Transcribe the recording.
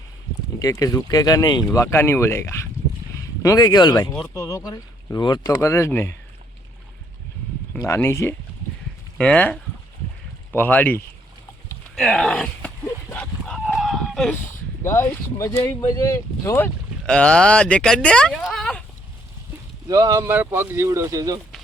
કે ઝુકેગા નહીં, વાકા નહીં બોલેગા. હું કે કેવલભાઈ? જોર તો જો કરે. રોડ તો કરે જ ને. નાની છે હે પહાડી. ગાઈસ, મજે હી મજે જો. હા, દેખા દે. જો, આ મારો પગ જીવડો છે જો.